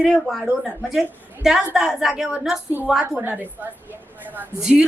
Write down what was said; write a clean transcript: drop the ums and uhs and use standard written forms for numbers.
वाढवणार, म्हणजे त्याच जागेवरनं सुरुवात होणार आहे. झिरो.